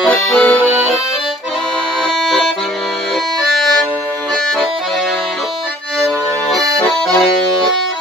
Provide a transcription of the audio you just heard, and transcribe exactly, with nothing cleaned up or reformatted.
(no speech)